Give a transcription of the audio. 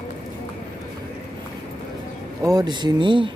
Oh, di sini.